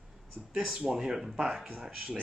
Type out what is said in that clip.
So this one here at the back is actually